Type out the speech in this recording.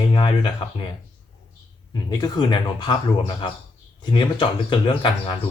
ง่ายๆด้วยนะครับเนี่ย นี่ก็คือแนวโน้มภาพรวมนะครับ ทีนี้มาเจาะลึกกันเรื่องการงานดู